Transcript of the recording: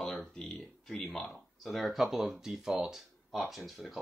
Color of the 3D model. So there are a couple of default options for the color.